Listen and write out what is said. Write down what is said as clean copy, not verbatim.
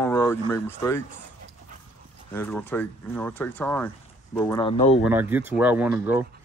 Road, you make mistakes, and it's gonna take, you know, it take time. But when I know when I get to where I want to go,